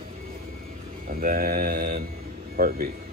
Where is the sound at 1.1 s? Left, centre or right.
Right.